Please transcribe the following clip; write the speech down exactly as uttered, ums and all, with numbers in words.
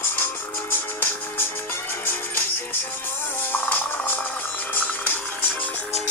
Missing someone.